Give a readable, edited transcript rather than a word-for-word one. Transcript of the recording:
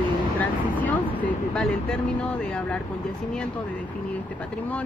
Transición, si se vale el término, de hablar con yacimiento, de definir este patrimonio.